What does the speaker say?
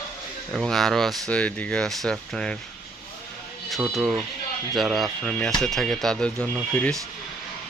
এবং আরও আছে, এদিকে আছে আপনার ছোট যারা আপনার মেসে থাকে তাদের জন্য ফ্রিজ।